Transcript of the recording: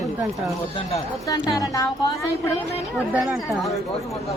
వద్దంటారండి ఆమె కోసం ఇప్పుడు. వద్దని అంటారు.